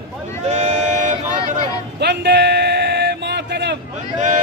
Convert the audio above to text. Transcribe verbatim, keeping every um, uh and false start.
Vande Mataram.